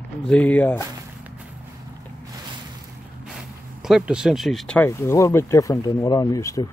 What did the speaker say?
The clip to cinch these tight is a little bit different than what I'm used to.